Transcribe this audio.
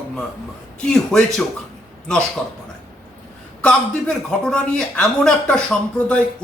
কি হয়েছে ওখানে নস্করপাড়ায়। কাকদ্বীপের ঘটনা নিয়ে এমন একটা সাম্প্রদায়িক